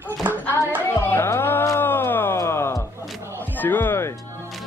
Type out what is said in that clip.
あ、すごい。